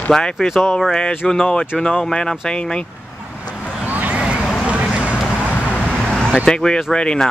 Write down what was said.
Life is over as you know it, you know, man, I'm saying, man. I think we is ready now.